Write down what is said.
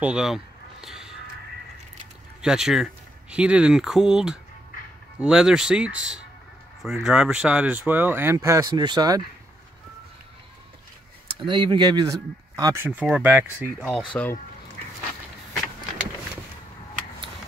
Though, got your heated and cooled leather seats for your driver's side as well and passenger side. And they even gave you the option for a back seat also.